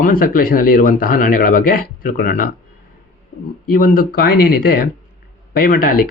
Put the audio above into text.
Common ಸರ್ಕ್ಯುಲೇಷನಲ್ಲಿ ಇರುವಂತಹ ನಾಣ್ಯಗಳ ಬಗ್ಗೆ ತಿಳ್ಕೊಳ್ಳೋಣ. ಈ ಒಂದು ಕಾಯಿನ್ ಏನಿದೆ, ಬೈಮೆಟಾಲಿಕ್.